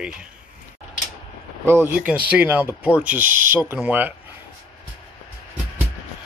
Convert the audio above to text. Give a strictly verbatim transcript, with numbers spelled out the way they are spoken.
Well, as you can see now, the porch is soaking wet.